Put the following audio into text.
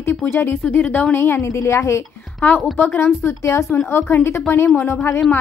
पुजारी सुधीर दवणे यांनी दिली आहे. हा उपक्रम स्तुत्य असून अखंडितपणे मनोभावे.